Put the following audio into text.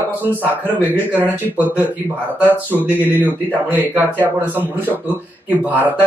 पासून साखर वेगळी करण्याची पद्धत ही भारतात शोधली गेलेली होती. त्यामुळे एका अर्थी आपण असं म्हणू शकतो की भारतात.